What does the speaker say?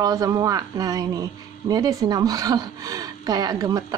Semua. Nah ini ada Cinnamoroll kayak gemeter.